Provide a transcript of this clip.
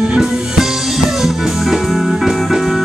(no speech)